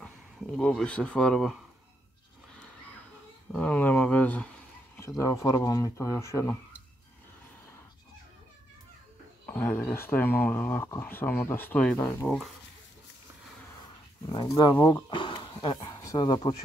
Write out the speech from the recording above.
Gubi se farba. Ali nema veze. Će da ofarbamo mi to još jednom. Ajde ga stavimo ovdje ovako, samo da stoji, daj Bog. Nek da Bog. E, sada počinjemo.